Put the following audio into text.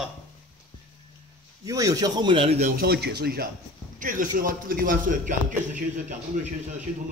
因为有些后面来的人，我稍微解释一下，这个地方是蒋介石先生、蒋中正先生、孙中。